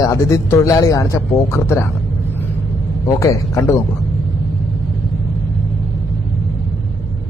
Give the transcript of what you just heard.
അതിഥി തൊഴിലാളി കാണിച്ച പോക്കൃത്തരാണ്. ഓക്കെ, കണ്ടു നോക്കൂ.